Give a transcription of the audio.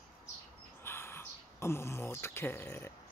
어머머, 어떡해.